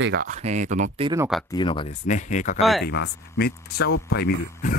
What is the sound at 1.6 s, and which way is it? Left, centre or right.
Speech, centre.